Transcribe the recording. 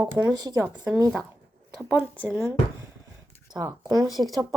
공식이 없습니다. 첫 번째는, 자, 공식 첫